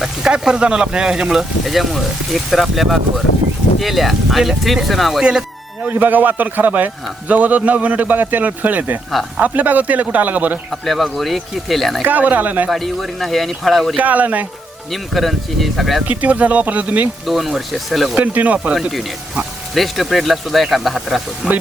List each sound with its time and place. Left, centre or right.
0.0 s speech: centre
5.2 s music: centre
5.9 s a man's voice: right
10.7 s speech: centre
12.0 s a man's voice: right
12.7 s speech: centre
13.9 s a man's voice: right
14.9 s speech: centre
16.0 s a man's voice: right
17.2 s speech: centre
18.1 s a man's voice: right
18.7 s speech: centre
21.4 s speech: centre